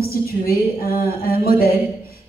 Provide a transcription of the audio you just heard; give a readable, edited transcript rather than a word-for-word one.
Constituer un modèle.